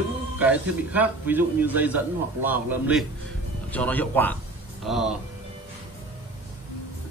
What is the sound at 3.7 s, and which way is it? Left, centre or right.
A man's voice, centre.